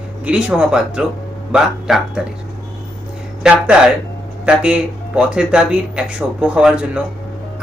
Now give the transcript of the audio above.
গিরিশ মহাপাত্র বা ডাক্তারের। ডাক্তার তাকে পথের দাবির এক সভ্য হওয়ার জন্য।